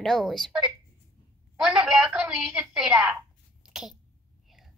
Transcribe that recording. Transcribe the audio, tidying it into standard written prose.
Knows. When the bear comes, you should say that. Okay.